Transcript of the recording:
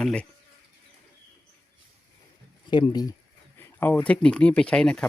นั้นเลย เข้มดี เอาเทคนิคนี้ไปใช้นะครับ